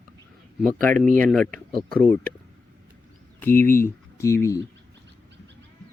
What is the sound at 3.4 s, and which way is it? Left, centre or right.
Speech, centre.